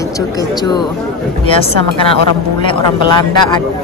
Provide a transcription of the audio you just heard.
Keju, keju. Biasa makanan orang bule, orang Belanda.